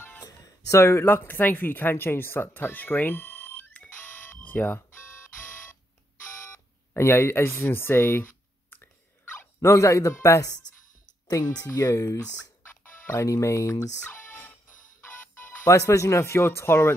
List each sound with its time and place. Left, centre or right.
0.2 s a sound: left
1.0 s speech: left
3.9 s a sound: left
6.9 s speech: left
9.6 s speech: left
11.7 s speech: left
14.0 s music: left
15.6 s speech: left